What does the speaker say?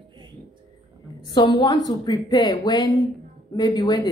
Some want to prepare when maybe when they